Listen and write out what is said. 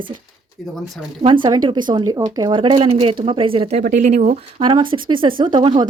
ಇದು 170. ₹170 only. Okay, ಹೊರಗಡೆ ಎಲ್ಲ ನಿಮಗೆ ತುಂಬ ಪ್ರೈಸ್ ಇರುತ್ತೆ. ಬಟ್ ಇಲ್ಲಿ ನೀವು ಆರಾಮಾಗಿ ಸಿಕ್ಸ್ ಪೀಸಸ್ಸು ತೊಗೊಂಡು ಹೋದ್ರೆ.